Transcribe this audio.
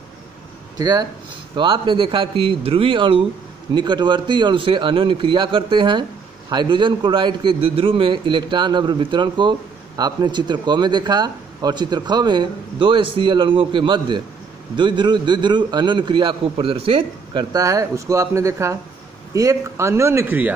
ठीक है, तो आपने देखा कि ध्रुवीय अणु निकटवर्ती अणु से अन्योन्य क्रिया करते हैं। हाइड्रोजन क्लोराइड के द्विध्रुव में इलेक्ट्रॉन अभ्र वितरण को आपने चित्र क में देखा और चित्र ख में दो HCl अणुओं के मध्य द्विध्रुव द्विध्रुव अन्योन्य क्रिया को प्रदर्शित करता है, उसको आपने देखा। एक अन्योन्य क्रिया।